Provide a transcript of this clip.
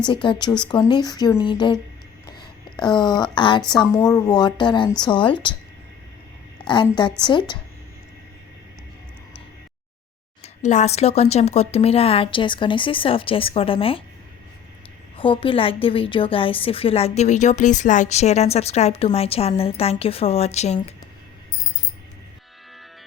ఇక్కడ చూసుకోండి. If you needed, add some more water and salt, and that's it. లాస్ట్లో కొంచెం కొత్తిమీర add చేసుకొనేసి serve చేసుకోవడమే. Hope you like the video, guys. If you like the video, please like, share and subscribe to my channel. Thank you for watching.